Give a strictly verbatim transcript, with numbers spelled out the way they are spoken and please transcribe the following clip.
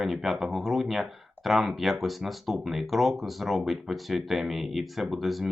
п'ятого грудня Трамп якось наступний крок зробить по цій темі, і це буде зміна.